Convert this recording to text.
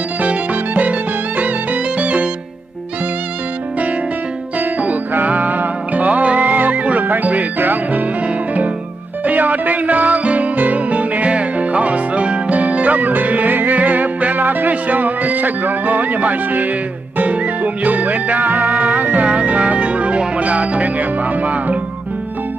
ခုအခါ အော် ကိုရခိုင်ပြည်ကြောင့် အရာတိန်နာနဲ့ ခေါင်းဆုံး ရောက်လူရဲ့ ပရလာခရစ်ရှောင်း ချက်ကြောင့် ညမရှိ ကိုမျိုးဝင်တာ ငါကိုရောမနာထဲငယ်ပါမ။